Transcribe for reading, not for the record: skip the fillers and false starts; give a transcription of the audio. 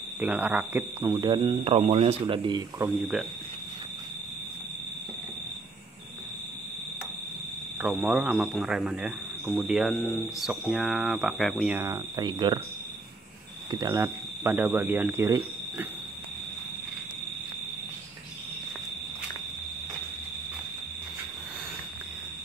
Tinggal rakit, kemudian romolnya sudah di chrome juga. Romol sama pengereman ya. Kemudian soknya pakai punya Tiger. Kita lihat pada bagian kiri.